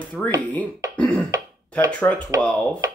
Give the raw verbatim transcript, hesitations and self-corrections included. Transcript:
Three, Tetra twelve.